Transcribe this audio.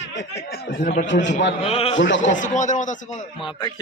Jersey number 21, গোলরক্ষক। মাথা।